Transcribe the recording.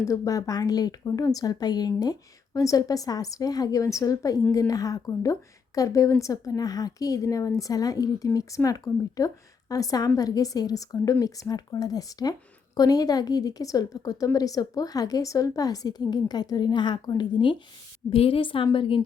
ಒಂದು ಬಾಣಲೆ ಇಟ್ಕೊಂಡು ಒಂದು ಸ್ವಲ್ಪ ಎಣ್ಣೆ, ಒಂದು ಸ್ವಲ್ಪ ಸಾಸಿವೆ, ಹಾಗೆ ಒಂದು ಸ್ವಲ್ಪ ಇಂಗನ್ನು ಹಾಕ್ಕೊಂಡು ಕರ್ಬೇವಿನ ಸೊಪ್ಪನ್ನು ಹಾಕಿ ಇದನ್ನು ಒಂದು ಸಲ ಈ ರೀತಿ ಮಿಕ್ಸ್ ಮಾಡ್ಕೊಂಡ್ಬಿಟ್ಟು ಆ ಸಾಂಬಾರಿಗೆ ಸೇರಿಸ್ಕೊಂಡು ಮಿಕ್ಸ್ ಮಾಡ್ಕೊಳ್ಳೋದಷ್ಟೇ. ಕೊನೆಯದಾಗಿ ಇದಕ್ಕೆ ಸ್ವಲ್ಪ ಕೊತ್ತಂಬರಿ ಸೊಪ್ಪು ಹಾಗೆ ಸ್ವಲ್ಪ ಹಸಿ ತೆಂಗಿನಕಾಯಿ ತುರಿನ ಹಾಕ್ಕೊಂಡಿದ್ದೀನಿ. ಬೇರೆ ಸಾಂಬಾರಿಗಿಂತ.